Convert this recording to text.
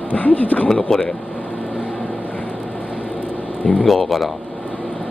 何時使うのこれ。意味がわからん。